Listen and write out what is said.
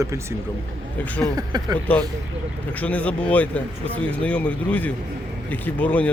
Апельсинками. Так що отак. Так що не забувайте про своїх знайомих, друзів, які боронять.